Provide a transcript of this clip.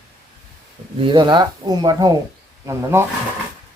ดีแล้วละอุ้มวัดเฮานั่นล่ะเนาะ